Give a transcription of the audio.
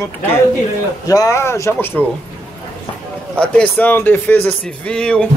Já mostrou. Atenção, Defesa Civil.